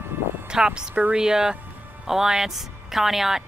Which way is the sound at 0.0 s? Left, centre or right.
Right.